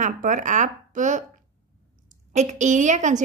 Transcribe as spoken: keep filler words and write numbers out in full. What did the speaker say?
यहाँ पर आप एक एरिया कंसिडर।